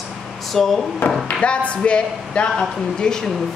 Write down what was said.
So that's where that accommodation will.